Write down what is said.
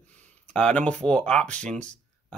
Number 4, options.